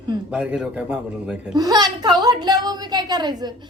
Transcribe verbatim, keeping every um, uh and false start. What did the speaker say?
बाहेर गेल्यावर काय मागवणार नाही खायला. आणि खाऊ वाटल्यावर मग मी काय करायचं?